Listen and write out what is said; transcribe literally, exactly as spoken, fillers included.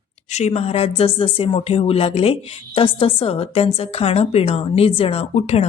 श्री महाराज जसजसे मोठे होऊ लागले तसतसं त्यांचं खाणं पिणं, निजणं, उठणं.